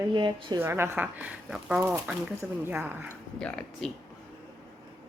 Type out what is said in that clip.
แยกเชื้อนะคะ แล้วก็อันนี้ก็จะเป็นยาจิบ